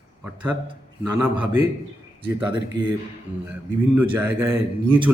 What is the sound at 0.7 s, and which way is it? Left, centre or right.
A man's voice, centre.